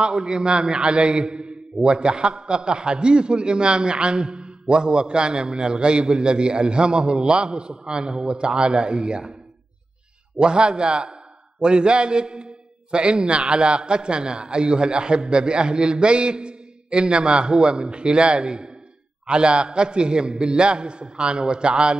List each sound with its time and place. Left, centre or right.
0.0 s a man's voice: right
10.4 s a man's voice: right